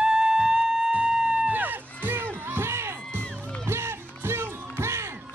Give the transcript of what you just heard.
Yes, you can! Yes, you can!